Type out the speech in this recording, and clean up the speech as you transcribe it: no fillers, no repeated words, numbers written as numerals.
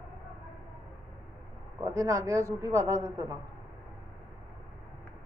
কদিন আগেও ঝুঁটি বাঁধা যেত না।